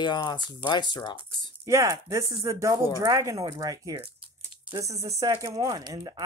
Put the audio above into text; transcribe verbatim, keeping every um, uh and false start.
Chaos Vicerox. Yeah, this is the double Four. Dragonoid right here. This is the second one, and